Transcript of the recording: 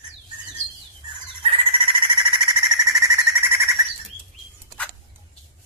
(no speech)